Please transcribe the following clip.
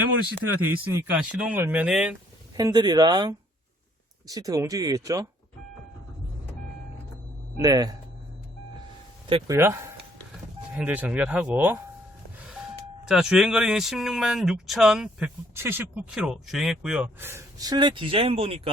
메모리 시트가 되어 있으니까 시동 걸면은 핸들이랑 시트가 움직이겠죠? 네, 됐고요. 핸들 정렬하고, 자, 주행거리는 16만 6,179km 주행했고요. 실내 디자인 보니까.